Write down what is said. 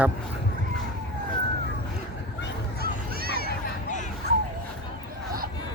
ครับ